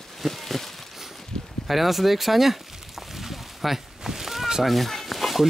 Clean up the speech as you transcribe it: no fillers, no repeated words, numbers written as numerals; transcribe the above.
Arena să dai cu Sania? Hai, cu Sania. Cu.